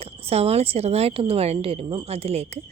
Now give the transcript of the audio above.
സവാള ചെറുതായിട്ടൊന്ന് വഴണ്ടി വരുമ്പം അതിലേക്ക്